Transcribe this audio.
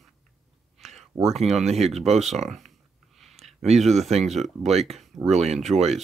Working on the Higgs boson. And these are the things that Blake really enjoys.